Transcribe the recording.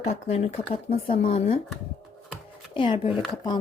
Kapaklarını kapatma zamanı. Eğer böyle kapağın